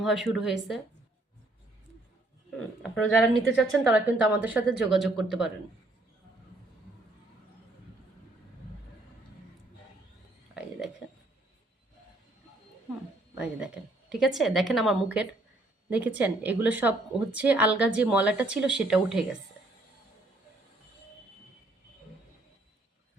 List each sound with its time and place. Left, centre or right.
0.0 s a woman's voice: centre
2.8 s a woman's voice: centre
13.3 s a woman's voice: centre